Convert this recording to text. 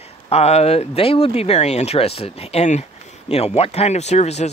They would be very interested in, you know, what kind of services